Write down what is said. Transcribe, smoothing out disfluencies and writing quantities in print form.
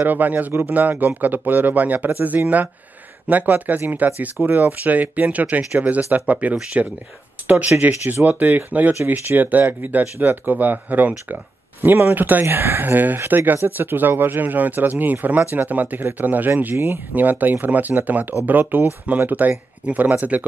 Polerowania zgrubna, gąbka do polerowania precyzyjna, nakładka z imitacji skóry owczej, pięcioczęściowy zestaw papierów ściernych. 130 zł, no i oczywiście, tak jak widać, dodatkowa rączka. Nie mamy tutaj, w tej gazetce tu zauważyłem, że mamy coraz mniej informacji na temat tych elektronarzędzi. Nie ma tutaj informacji na temat obrotów, mamy tutaj informacje tylko